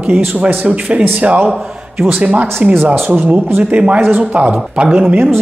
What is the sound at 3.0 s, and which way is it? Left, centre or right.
Speech, right.